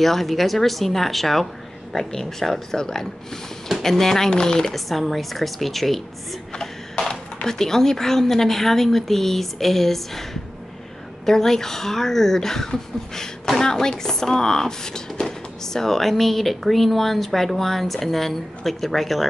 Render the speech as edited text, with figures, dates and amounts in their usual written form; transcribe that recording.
Have you guys ever seen that show? That game show? It's so good. And then I made some Rice Krispie treats. But the only problem that I'm having with these is they're like hard. They're not like soft. So I made green ones, red ones, and then like the regular.